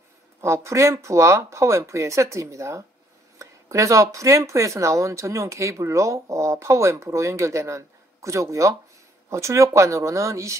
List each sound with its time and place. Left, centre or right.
0.4 s speech: right